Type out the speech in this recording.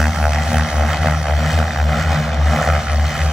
(no speech)